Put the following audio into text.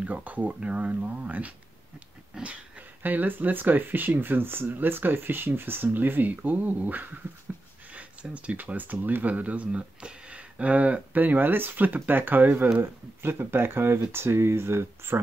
Got caught in her own line. Hey, let's go fishing for some livy. Ooh, sounds too close to liver, doesn't it? But anyway, let's flip it back over. Flip it back over to the front.